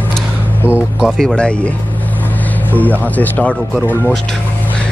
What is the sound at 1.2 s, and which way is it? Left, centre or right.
Speech, centre.